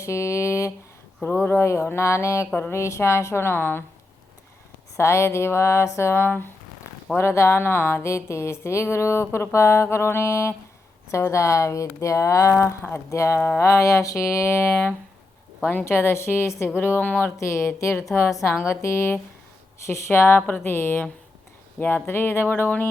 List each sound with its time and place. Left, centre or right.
0.0 s speech: left
1.2 s speech: left
4.9 s speech: left
15.7 s speech: left
17.3 s speech: left